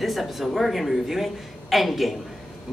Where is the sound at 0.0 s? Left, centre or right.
Centre.